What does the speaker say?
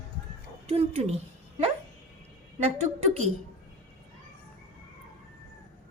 টুনটুনি না না টুকটুকি।